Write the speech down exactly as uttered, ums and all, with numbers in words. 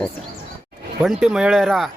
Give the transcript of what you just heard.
ಒಂಟಿ ಮಹಿಳೆಯರ.